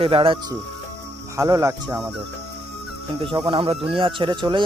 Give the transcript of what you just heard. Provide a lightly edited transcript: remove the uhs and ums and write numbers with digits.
বেড়াচ্ছি, ভালো লাগছে আমাদের, কিন্তু যখন আমরা দুনিয়া ছেড়ে চলে।